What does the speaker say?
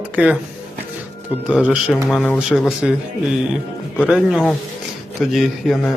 Тут навіть ще в мене лишилося і попереднього. Тоді я не